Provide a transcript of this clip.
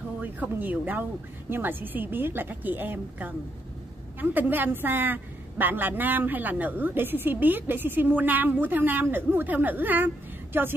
Thôi không nhiều đâu, nhưng mà CC biết là các chị em cần. Nhắn tin với anh Sa, bạn là nam hay là nữ để CC biết, để CC mua nam mua theo nam, nữ mua theo nữ ha. Cho.